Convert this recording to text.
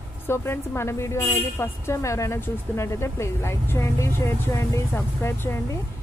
So friends, మన video అనేది first time ఎవరైనా చూస్తున్నట్టయితే ప్లీజ్ లైక్ చేయండి, షేర్ చేయండి, సబ్స్క్రైబ్ చేయండి.